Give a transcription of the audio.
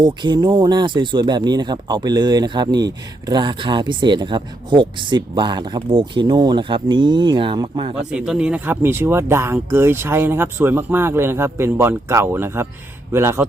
โอเคโน่หน้าสวยๆแบบนี้นะครับเอาไปเลยนะครับนี่ราคาพิเศษนะครับ60 บาทนะครับโวเคโน่นะครับนี่งามมากๆบอนสีต้นนี้นะครับมีชื่อว่าด่างเกยชัยนะครับ สวยมากๆเลยนะครับ เป็นบอนเก่านะครับ เวลาเขา